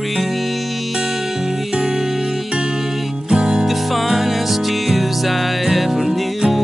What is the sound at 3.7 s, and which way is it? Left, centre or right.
Music, centre.